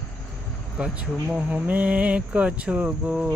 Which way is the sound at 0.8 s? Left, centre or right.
Centre.